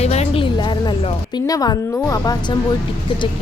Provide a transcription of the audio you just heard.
Driver ഇല്ലായിരുന്നല്ലോ. പിന്നെ വന്നു. അപ്പോൾ അച്ഛൻ പോയി ടിക്കറ്റൊക്കെ.